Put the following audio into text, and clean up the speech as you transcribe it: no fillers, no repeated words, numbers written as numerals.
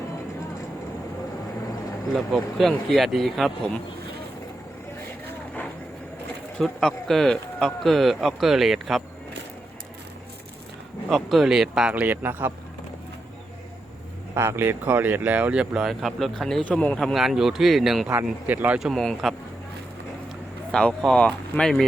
ระบบเครื่องเกียร์ดีครับผม ชุดออกเกอร์ออกเกอร์ออกเกอร์เลดครับ ออกเกอร์เลดปากเลดนะครับ ปากเลดคอเลดแล้วเรียบร้อยครับ รถคันนี้ชั่วโมงทำงานอยู่ที่ 1,700 ชั่วโมงครับ เสาคอไม่มี